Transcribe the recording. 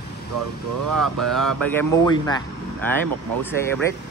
Rồi cửa bê game mui nè. Đấy, một mẫu xe Everest.